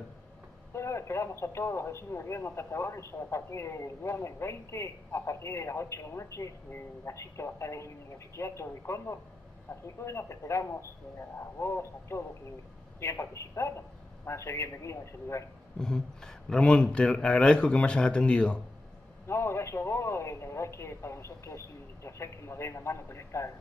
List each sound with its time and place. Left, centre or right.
0.7 s speech: left
15.8 s speech: centre
19.2 s speech: left